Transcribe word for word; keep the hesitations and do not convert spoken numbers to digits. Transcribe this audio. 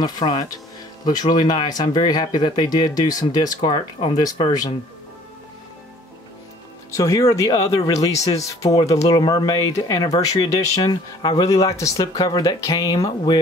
The front looks really nice. I'm very happy that they did do some disc art on this version. So here are the other releases for the Little Mermaid Anniversary Edition. I really like the slipcover that came with.